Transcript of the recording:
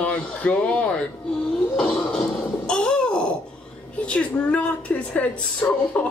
My God. Oh! He just knocked his head so hard.